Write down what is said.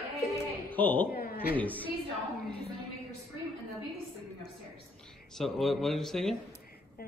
Cole, please. Please don't, because then you make her scream and the baby's sleeping upstairs. So what did you say again?